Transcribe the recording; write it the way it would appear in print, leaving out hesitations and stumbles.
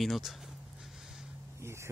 Minut. I